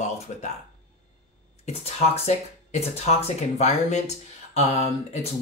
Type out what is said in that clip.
With that. It's toxic. It's a toxic environment. It's